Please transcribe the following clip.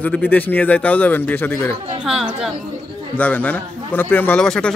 যদি বিদেশ নিয়ে যায় তাও যাবেন বিয়ে শাদী করে? হ্যাঁ, যাবো। যাবেন, তাই না? কোনো প্রেম ভালোবাসাটা?